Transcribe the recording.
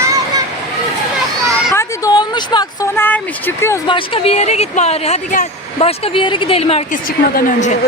Hadi dolmuş bak, sona ermiş. Çıkıyoruz. Başka bir yere git bari. Hadi gel. Başka bir yere gidelim herkes çıkmadan önce.